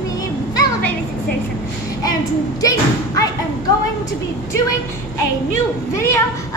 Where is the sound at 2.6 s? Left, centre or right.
Centre.